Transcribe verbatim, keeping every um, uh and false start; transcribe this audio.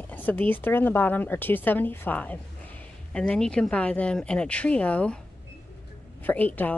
So these three on the bottom are two seventy-five. And then you can buy them in a trio for eight dollars.